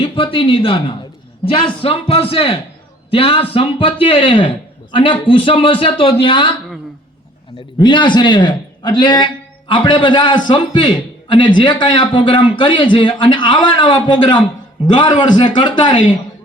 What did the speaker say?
વિપત્તિ નિદાના. જ્યાં સંપ હશે ત્યાં સંપત્તિ રહે અને કુસંપ હશે તો ત્યાં વિનાશ રહે. એટલે આપણે બધા સંપી અને જે કાંઈ આ પ્રોગ્રામ કરીએ છીએ અને આવા નવા પ્રોગ્રામ દર વર્ષે કરતા રહી.